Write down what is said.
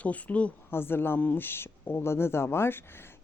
Soslu hazırlanmış olanı da var.